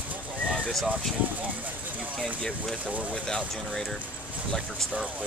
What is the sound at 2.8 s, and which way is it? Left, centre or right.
Speech, right.